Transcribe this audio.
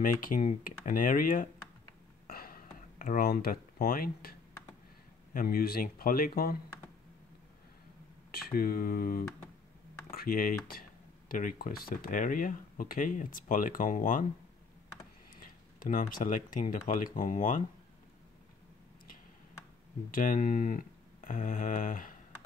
Making an area around that point. I'm using polygon to create the requested area. Okay, it's polygon 1. Then I'm selecting the polygon 1. Then